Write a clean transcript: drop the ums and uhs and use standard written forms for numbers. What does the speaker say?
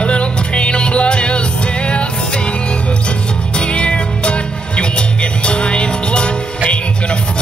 A little pain and blood is their thing here, but you won't get my blood. Ain't gonna.